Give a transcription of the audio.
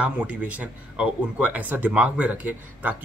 Motivation उनको ऐसा दिमाग में रखे ताकि।